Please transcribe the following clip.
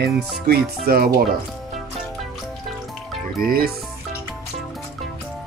And squeeze the water. Like this.